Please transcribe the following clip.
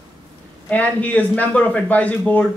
And he is member of advisory board